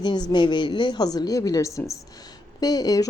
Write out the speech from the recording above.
Meyveyle hazırlayabilirsiniz. Ve